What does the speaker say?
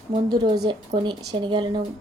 ముందు రోజే కొన్ని శనగలను.